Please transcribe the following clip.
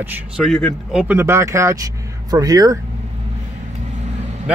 So you can open the back hatch from here.